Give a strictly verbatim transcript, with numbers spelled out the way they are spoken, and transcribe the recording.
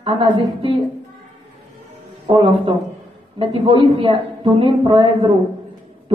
Αναδειχτεί όλο αυτό. Με τη βοήθεια του νυν Προέδρου.